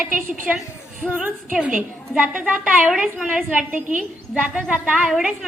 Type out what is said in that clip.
शिक्षण सुरूच ठेवले. जाता जाता एवढेच म्हणावेस वाटते की जाता जाता एवढेच.